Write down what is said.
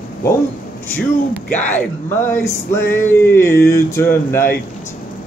Won't you guide my sleigh tonight?